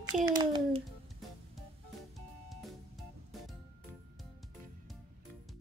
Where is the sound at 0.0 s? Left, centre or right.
Centre.